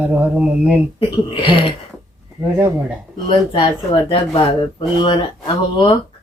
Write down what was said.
હારું હારું મમ્મી લોચા પડે. મને સાસ વધારે ભાવે, પણ મારા અમુક.